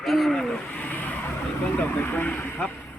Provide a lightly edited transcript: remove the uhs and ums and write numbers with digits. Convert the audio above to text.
Mei kuang dau mei kuang hap.